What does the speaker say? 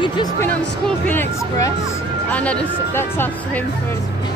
We've just been on Scorpion Express, and that's asked him for his.